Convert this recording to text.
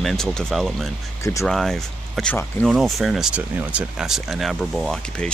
Mental development could drive a truck. You know, in all fairness to, you know, it's an admirable occupation.